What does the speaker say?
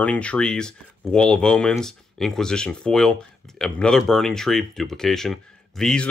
Burning Trees, Wall of Omens, Inquisition Foil, another Burning Tree, duplication. These are